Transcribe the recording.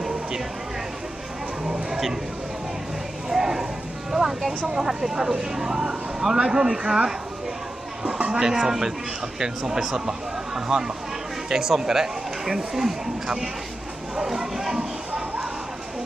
กิน กิน ระหว่างแกงส้มกับผัดเผ็ดปลาดุก เอาอะไรเพิ่มอีกครับ แกงส้มไป เอาแกงส้มไปซดบ่ มันฮ้อนบ่ แกงส้มก็ได้ แกงส้ม ครับ